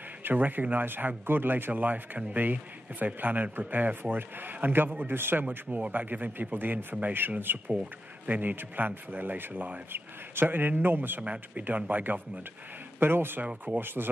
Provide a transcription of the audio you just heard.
to recognise how good later life can be if they plan and prepare for it. And government would do so much more about giving people the information and support they need to plan for their later lives. So an enormous amount to be done by government. But also, of course, there's